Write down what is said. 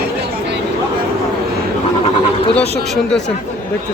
তো দর্শক শুনতেছেন, দেখতেছেন।